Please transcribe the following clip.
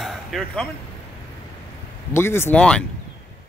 Hear it coming? Look at this line.